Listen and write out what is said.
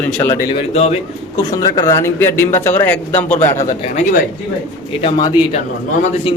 ইনশাল্লাহ ডেলিভারি দেওয়া হবে। খুব সুন্দর একটা রানিং পেয়ার, ডিম বাচ্চা করে, একদম পড়বে 8000 টাকা, নাকি ভাই? জি ভাই। এটা মাদি, এটা নর, নর মাদি।